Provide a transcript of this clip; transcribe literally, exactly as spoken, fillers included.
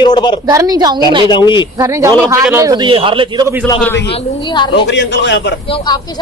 Road पर। घर नहीं जाऊंगी मैं। घर नहीं जाऊंगी। घर नहीं जाऊंगी। गोलगप्पे के नाम से तो ये हारले चाहिए तो बीस लाख रुपए की। हाँ, लूंगी हारले। रोक रही अंकल को यहाँ पर। क्यों आपके?